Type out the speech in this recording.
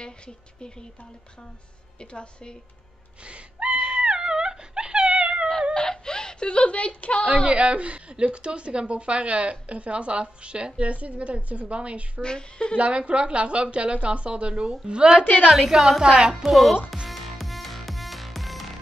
Récupéré par le prince. Et toi, c'est... C'est censé être quand? Ok, le couteau, c'est comme pour faire référence à la fourchette. J'ai essayé de mettre un petit ruban dans les cheveux, de la même couleur que la robe qu'elle a quand elle sort de l'eau. Votez dans les commentaires pour...